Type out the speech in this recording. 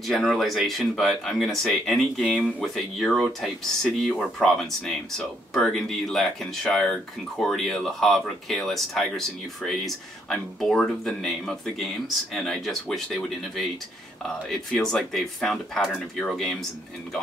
Generalization, but I'm going to say any game with a Euro-type city or province name. So Burgundy, Lancashire, Concordia, Le Havre, Caylus, Tigris and Euphrates. I'm bored of the name of the games, and I just wish they would innovate. It feels like they've found a pattern of Euro games and gone.